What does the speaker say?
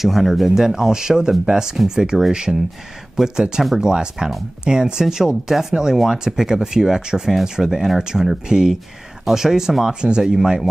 200, and then I'll show the best configuration with the tempered glass panel. And since you'll definitely want to pick up a few extra fans for the NR200P, I'll show you some options that you might